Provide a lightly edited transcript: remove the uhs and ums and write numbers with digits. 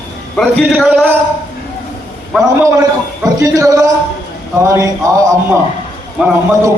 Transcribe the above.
బ్రతికించగలదా? మన అమ్మ మనకు బ్రతికించగలదా? కానీ ఆ అమ్మ మన అమ్మతో.